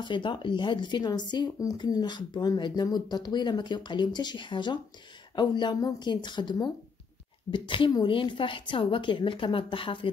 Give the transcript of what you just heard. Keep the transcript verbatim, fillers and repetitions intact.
حافظه لهاد ال financier، وممكن نخبعوهم عندنا مده طويلة ما كيوقع لهم حتى شي حاجة. اولا ممكن تخدموا بال trimoline، فحتى هو كيعمل كمادة حافظه.